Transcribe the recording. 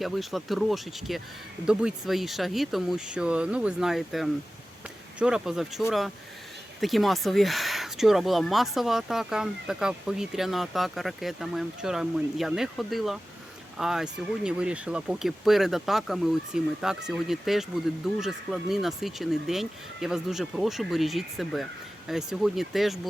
Я вийшла трошечки добити свої шаги, тому що, ну, ви знаєте, вчора, позавчора такі масові, вчора була масова атака, така повітряна атака ракетами. Вчора я не ходила, а сьогодні вирішила, поки перед атаками оціми, так, сьогодні теж буде дуже складний, насичений день. Я вас дуже прошу, бережіть себе. Сьогодні теж